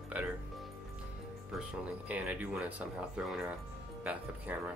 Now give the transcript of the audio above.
Better, personally. And I do want to somehow throw in a backup camera.